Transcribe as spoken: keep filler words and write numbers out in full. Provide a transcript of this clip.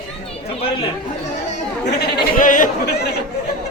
ಬರ್ರಿ.